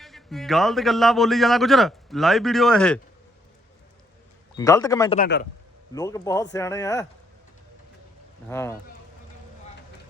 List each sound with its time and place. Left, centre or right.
0.0 s a man's voice: centre
4.5 s a man's voice: centre
5.2 s a man's voice: left
5.9 s a man's voice: centre
8.4 s a man's voice: centre